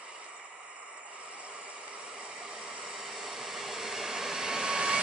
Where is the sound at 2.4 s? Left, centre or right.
Centre.